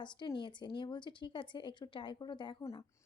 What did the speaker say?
ফার্স্টে নিয়েছে, নিয়ে বলছে ঠিক আছে একটু ট্রাই করে দেখো না।